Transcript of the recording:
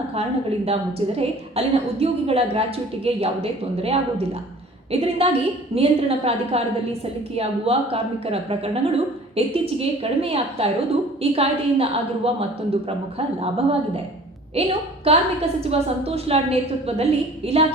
ಕಾರಣಗಳಿಂದ ಮುಚ್ಚಿದರೆ ಅಲ್ಲಿನ ಉದ್ಯೋಗಿಗಳ ಗ್ರಾಚ್ಯುಟಿಗೆ ಯಾವುದೇ ತೊಂದರೆ ಆಗುವುದಿಲ್ಲ. ಇದರಿಂದಾಗಿ ನಿಯಂತ್ರಣ ಪ್ರಾಧಿಕಾರದಲ್ಲಿ ಸಲ್ಲಿಕೆಯಾಗುವ ಕಾರ್ಮಿಕರ ಪ್ರಕರಣಗಳು ಇತ್ತೀಚೆಗೆ ಕಡಿಮೆಯಾಗ್ತಾ ಇರೋದು ಈ ಕಾಯ್ದೆಯಿಂದ ಆಗಿರುವ ಮತ್ತೊಂದು ಪ್ರಮುಖ ಲಾಭವಾಗಿದೆ. ಇನ್ನು ಕಾರ್ಮಿಕ ಸಚಿವ ಸಂತೋಷ್ ಲಾಡ್ ನೇತೃತ್ವದಲ್ಲಿ ಇಲಾಖೆ.